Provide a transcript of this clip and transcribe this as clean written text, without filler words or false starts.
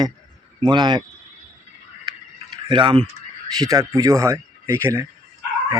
মনে হয় রাম সীতার পুজো হয় এইখানে।